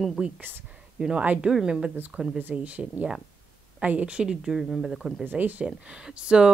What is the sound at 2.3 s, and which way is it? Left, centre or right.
Speech, right.